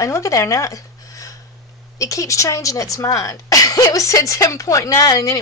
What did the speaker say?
And look at there now. It keeps changing its mind. It was said 7.9 and then it